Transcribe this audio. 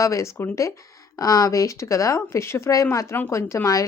వేసుకుంటే వేస్ట్ కదా. Fish fry మాత్రం కొంచెం ఆయిల్.